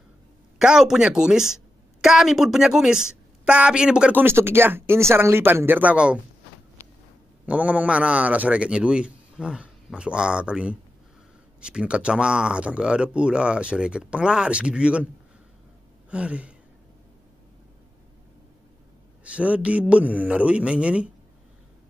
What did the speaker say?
Kau punya kumis, kami pun punya kumis. Tapi ini bukan kumis tukik ya, ini sarang lipan, biar tahu kau. Ngomong-ngomong mana lah sereketnya itu? Ah, masuk akal ini. Spin kacamata nggak ada pula sereket. Penglaris gitu ya kan. Aduh. Sedih bener wih mainnya nih.